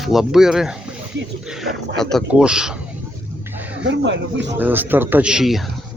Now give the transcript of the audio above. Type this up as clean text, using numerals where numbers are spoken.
Лабири, а також стартачі.